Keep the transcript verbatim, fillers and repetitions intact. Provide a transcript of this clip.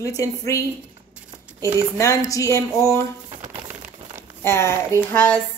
Gluten-free. It is non G M O. Uh, it has